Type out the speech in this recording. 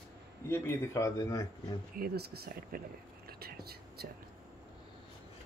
ये भी दिखा देना। ये तो उसके साइड पे लगेगा। चलो।